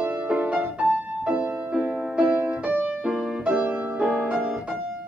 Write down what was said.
(no speech)